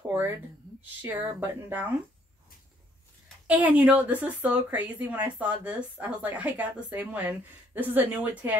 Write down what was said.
Cord sheer button down. And you know, this is so crazy. When I saw this, I was like, I got the same one. This is a Nuitan